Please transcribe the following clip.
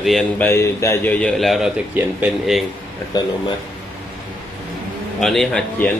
เรียนไปได้เยอะๆแล้วเราจะเขียนเป็นเองอัตโนมัติ ตอนนี้หัดเขียน